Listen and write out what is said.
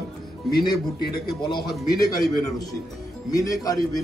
মিনে বুটি, এটাকে বলা হয় মিনেকারি বেনারসি। মিনেকারি।